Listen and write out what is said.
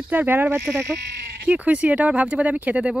আর ভেড়ার বাচ্চা দেখো কি খুশি, এটা আবার ভাবছে বোধহয় আমি খেতে দেবো।